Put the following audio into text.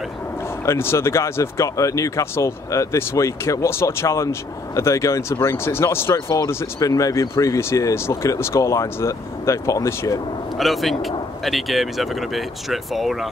And so the guys have got Newcastle this week. What sort of challenge are they going to bring? 'Cause it's not as straightforward as it's been maybe in previous years, looking at the scorelines that they've put on this year. I don't think any game is ever going to be straightforward. And I